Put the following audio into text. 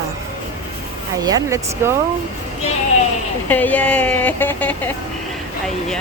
Ayan, let's go. Yeah! Yeah! Ayan.